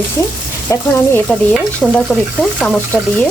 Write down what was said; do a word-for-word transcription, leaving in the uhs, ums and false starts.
এখন আমি এটা দিয়ে সুন্দর করে একটু চামচটা দিয়ে।